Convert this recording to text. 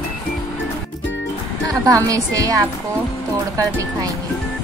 अब हम इसे आपको तोड़कर दिखाएंगे।